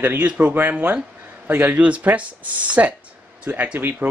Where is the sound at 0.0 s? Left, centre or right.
Right.